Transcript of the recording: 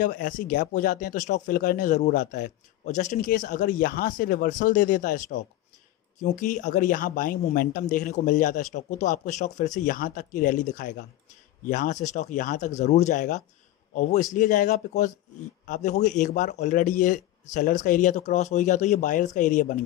जब ऐसी गैप हो जाते हैं तो स्टॉक फिल करने ज़रूर आता है। और just in case अगर यहाँ से रिवर्सल दे देता है स्टॉक, क्योंकि अगर यहाँ बाइंग मोमेंटम देखने को मिल जाता है स्टॉक को, तो आपको स्टॉक फिर से यहाँ तक की रैली दिखाएगा। यहाँ से स्टॉक यहाँ तक ज़रूर जाएगा, और वो इसलिए जाएगा because आप देखोगे एक बार ऑलरेडी ये सेलर्स का एरिया तो क्रॉस हो ही गया, तो ये बायर्स का एरिया बन गया।